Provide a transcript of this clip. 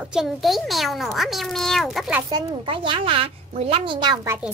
Trình ký mèo nữa, meo meo rất là xinh, có giá là 15.000 đồng và tiền.